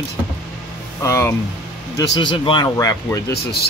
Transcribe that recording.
This isn't vinyl wrap wood. This is